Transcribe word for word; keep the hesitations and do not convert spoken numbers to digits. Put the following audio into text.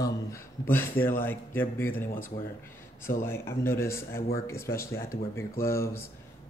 Um, but they're like, they're bigger than they once were. So like I've noticed at work, especially, I have to wear bigger gloves.